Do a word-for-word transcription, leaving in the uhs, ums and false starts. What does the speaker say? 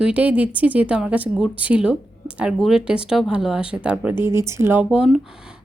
দুইটাই দিচ্ছি, যেহেতু আমার কাছে গুড় ছিল আর গুড়ের টেস্টটাও ভালো আসে। তারপরে দিয়ে দিচ্ছি লবণ।